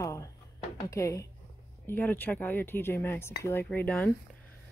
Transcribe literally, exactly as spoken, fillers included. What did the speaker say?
Oh, okay. You gotta check out your T J Maxx if you like Rae Dunn.